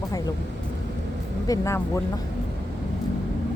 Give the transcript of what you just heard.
บ่ให้ลง มันเป็นน้ำวนเนาะ